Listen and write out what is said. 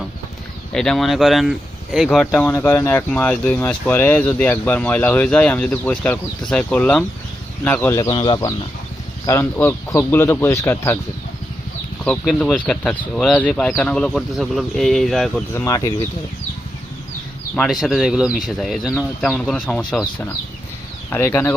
এটা মনে করেন এই ঘরটা মনে করেন 1 মাস 2 মাস পরে যদি একবার ময়লা হয়ে যায়, আমি যদি পরিষ্কার করতে চাই করলাম, না করলে কোনো ব্যাপার না, কারণ ওর খোপগুলো তো পরিষ্কার থাকবে, খোপ কিন্তু পরিষ্কার থাকছে। ওরা যে পায়খানাগুলো করতেছে ওগুলো এই এই জায়গায় করতেছে, মাটির ভিতরে, মাটির সাথে যেগুলো মিশে যায়, এই জন্য তেমন কোনো সমস্যা হচ্ছে না। আর এখানে।